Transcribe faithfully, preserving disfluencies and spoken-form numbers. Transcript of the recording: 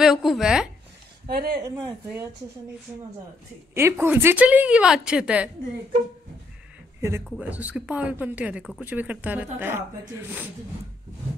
बेवकूफ है। अरे ना तो ये अच्छे से नीचे ना जाती। ये कौन सी चलेगी बात अच्छे ते। ये देखो गाइस उसकी पागलपंती है, देखो कुछ भी करता रहता है।